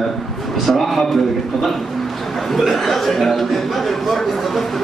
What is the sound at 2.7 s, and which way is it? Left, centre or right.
Speech, centre.